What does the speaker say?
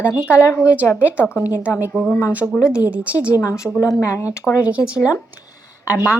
বাদামি কালার হয়ে যাবে তখন কিন্তু আমি গরুর মাংসগুলো দিয়ে দিচ্ছি, যে মাংসগুলো আমি ম্যারিনেট করে রেখেছিলাম। আর